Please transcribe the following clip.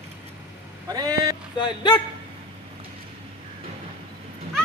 Parade salute.